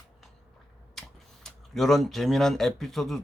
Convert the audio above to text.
이런 재미난 에피소드.